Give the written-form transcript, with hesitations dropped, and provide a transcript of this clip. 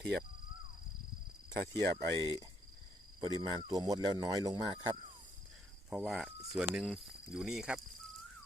ถ้าเทียบไอ ปริมาณตัวมดแล้วน้อยลงมากครับ เพราะว่าส่วนหนึ่งอยู่นี่ครับ